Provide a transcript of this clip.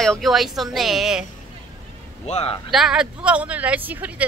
여기 와 있었네. 와. 나 누가 오늘 날씨 흐리대.